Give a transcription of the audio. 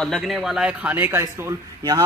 लगने वाला है खाने का स्टॉल। यहाँ।